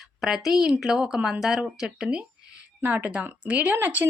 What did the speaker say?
ప్రతి ఇంట్లో ఒక మందార చెట్టుని నాటుదాం. వీడియో నచ్చింది.